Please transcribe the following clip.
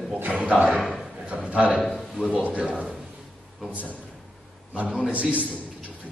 Può capitare due volte l'anno, non sempre, ma non esiste che ci offendiamo.